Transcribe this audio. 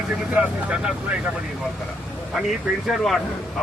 मित्र असतील त्यांना सुद्धा याच्यामध्ये इन्व्हॉल्व करा आणि ही पेन्शन वाढ.